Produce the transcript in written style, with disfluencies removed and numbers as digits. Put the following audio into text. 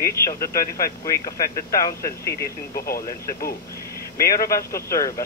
Each of the 25 quake-affected towns and cities in Bohol and Cebu. Mayor Evasco served